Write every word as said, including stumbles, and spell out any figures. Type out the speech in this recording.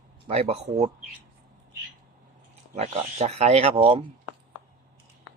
ใบบะขูด แล้วก็จะไคร้ครับผม